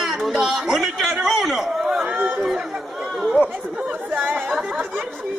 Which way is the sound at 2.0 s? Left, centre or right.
Right.